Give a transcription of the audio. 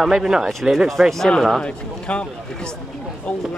Oh, maybe not actually, it looks very similar. No, it can't be, because all